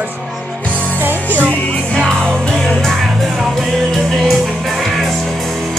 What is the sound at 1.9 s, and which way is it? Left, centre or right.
Music, centre.